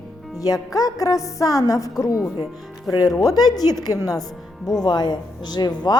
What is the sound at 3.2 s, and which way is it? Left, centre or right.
Speech, left.